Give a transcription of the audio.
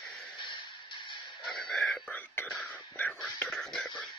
Hani ne öldürür, ne öldürür, ne öldürür.